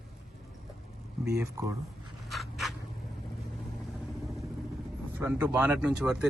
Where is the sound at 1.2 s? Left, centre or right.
Centre.